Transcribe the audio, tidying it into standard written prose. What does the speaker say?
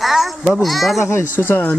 बाबु, बाबा खै सोच।